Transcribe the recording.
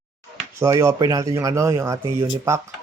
So i-open natin yung ating Unipak.